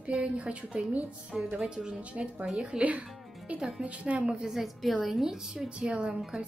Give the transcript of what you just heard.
Не хочу томить, давайте уже начинать, поехали. Итак, начинаем мы вязать белой нитью, делаем кольцо.